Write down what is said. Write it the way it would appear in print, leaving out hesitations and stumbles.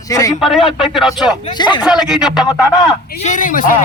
Sige, parehag 28. Unsa lagi inyong pangutana? Sharing, mas.